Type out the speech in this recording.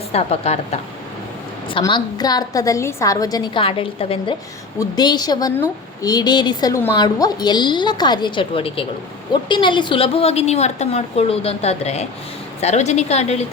ವ್ಯವಸ್ಥಾಪಕ ಅರ್ಥ. ಸಮಗ್ರಾರ್ಥದಲ್ಲಿ ಸಾರ್ವಜನಿಕ ಆಡಳಿತವೆಂದರೆ ಉದ್ದೇಶವನ್ನು ಈಡೇರಿಸಲು ಮಾಡುವ ಎಲ್ಲ ಕಾರ್ಯಚಟುವಟಿಕೆಗಳು. ಒಟ್ಟಿನಲ್ಲಿ ಸುಲಭವಾಗಿ ನೀವು ಅರ್ಥ ಮಾಡಿಕೊಳ್ಳುವುದಂತಾದರೆ, ಸಾರ್ವಜನಿಕ ಆಡಳಿತ.